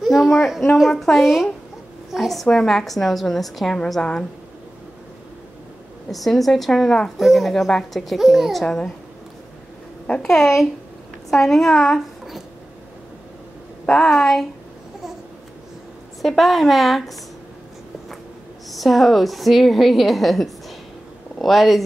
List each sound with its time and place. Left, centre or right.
0.0 s a woman's voice: centre
6.0 s a woman's voice: centre
8.6 s a child's voice: centre
10.2 s a child's voice: centre
13.9 s a woman's voice: centre
16.2 s a woman's voice: centre
18.7 s a woman's voice: centre